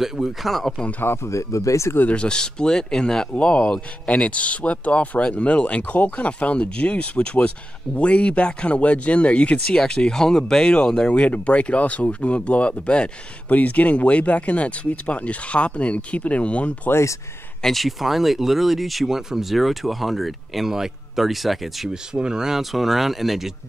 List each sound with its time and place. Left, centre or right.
0.0 s speech: centre
1.3 s speech: left
2.0 s speech: centre
17.6 s speech: centre
22.1 s speech: centre